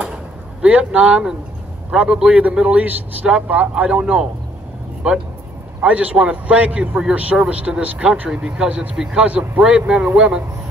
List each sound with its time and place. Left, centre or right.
0.6 s a man's voice: centre
5.8 s a man's voice: centre